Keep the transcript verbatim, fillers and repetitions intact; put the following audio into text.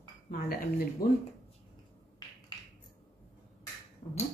معلقه من البن اهو.